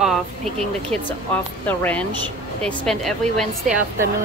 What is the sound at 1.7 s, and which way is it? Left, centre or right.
A woman's voice, centre.